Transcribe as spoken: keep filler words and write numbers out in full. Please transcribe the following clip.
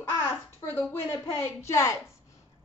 Asked for the Winnipeg Jets.